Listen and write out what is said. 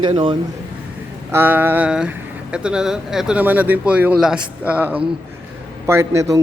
Ganon. Ito naman na din po yung last part nitong.